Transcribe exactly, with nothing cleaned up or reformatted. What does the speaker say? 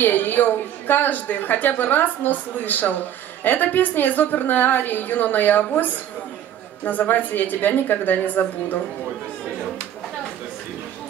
Ее каждый хотя бы раз, но слышал. Эта песня из оперной арии «Юнона и Авось» называется «Я тебя никогда не забуду».